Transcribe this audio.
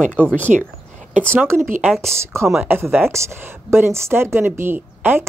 Over here. It's not going to be x comma f of x, but instead going to be x.